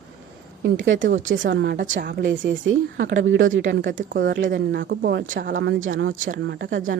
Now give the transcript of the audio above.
ఇంటికైతే వచ్చేసాం అనమాట. చేపలు వేసేసి అక్కడ వీడియో తీయడానికి అయితే కుదరలేదండి నాకు. చాలామంది జనం వచ్చారనమాట. జనం.